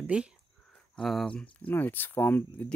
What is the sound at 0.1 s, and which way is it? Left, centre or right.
Speech, centre.